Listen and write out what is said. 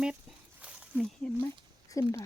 ม็ด นี่เห็นไหม ขึ้นรา